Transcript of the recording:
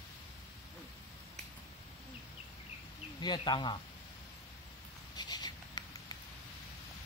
你爱动啊？